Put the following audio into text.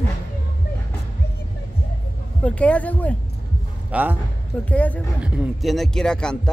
¿Por qué ya se fue? ¿Ah? ¿Por qué ya se fue? Tiene que ir a cantar.